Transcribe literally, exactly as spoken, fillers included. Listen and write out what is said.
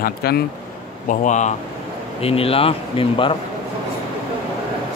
Lihatkan bahwa inilah mimbar.